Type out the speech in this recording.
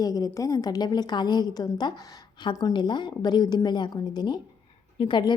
ಆಗಿರುತ್ತೆ. ನಾನು ಕಡಲೆಬೇಳೆ ಖಾಲಿಯಾಗಿತ್ತು ಅಂತ ಹಾಕ್ಕೊಂಡಿಲ್ಲ, ಬರೀ ಉದ್ದಿನಬೇಳೆ ಹಾಕ್ಕೊಂಡಿದ್ದೀನಿ. ನೀವು ಕಡಲೆ.